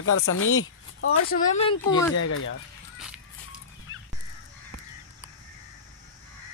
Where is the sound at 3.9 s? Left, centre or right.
Left.